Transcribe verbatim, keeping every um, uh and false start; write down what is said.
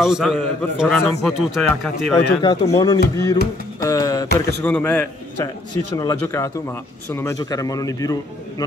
Out, eh, per forza. Giocando un po' tutte le H T. Ho giocato Mono Nibiru eh, perché secondo me, cioè, Sitch non l'ha giocato, ma secondo me giocare Mono Nibiru non